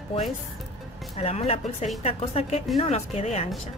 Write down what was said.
Pues jalamos la pulserita, cosa que no nos quede ancha.